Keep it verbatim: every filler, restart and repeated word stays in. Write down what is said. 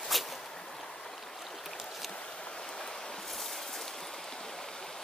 (no speech)